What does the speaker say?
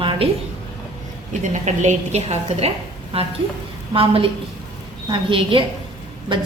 ಮಾಡಿ ಇದನ್ನು ಕಡಲೆ ಹಿಟ್ಟಿಗೆ ಹಾಕಿದ್ರೆ ಹಾಕಿ ಮಾಮೂಲಿ ನಾವು ಹೇಗೆ.